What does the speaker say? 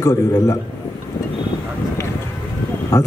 ಇವರೆಲ್ಲ.